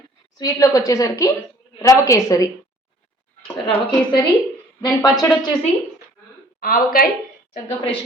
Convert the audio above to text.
స్వీట్లోకి వచ్చేసరికి రవ కేసరి. రవ కేసరి. దాని పచ్చడి వచ్చేసి ఆవకాయ చక్కగా ఫ్రెష్.